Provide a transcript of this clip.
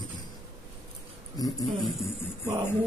Babu.